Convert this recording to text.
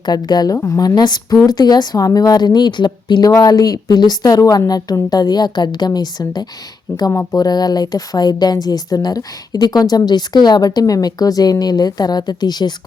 ఖడ్గాలు. మనస్ఫూర్తిగా స్వామివారిని ఇట్లా పిలవాలి, పిలుస్తారు అన్నట్టు ఉంటుంది ఆ ఖడ్గం వేస్తుంటే. ఇంకా మా పోరగాళ్ళు అయితే ఫైర్ డ్యాన్స్ చేస్తున్నారు. ఇది కొంచెం రిస్క్ కాబట్టి మేము ఎక్కువ చేయనీయలేదు, తర్వాత తీసేసుకున్నాం.